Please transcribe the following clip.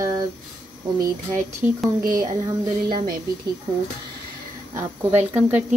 उम्मीद है ठीक होंगे। अल्हम्दुलिल्लाह मैं भी ठीक हूँ। आपको welcome करती।